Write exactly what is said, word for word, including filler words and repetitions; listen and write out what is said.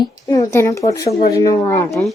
నూతన పొరచబడిన వారం.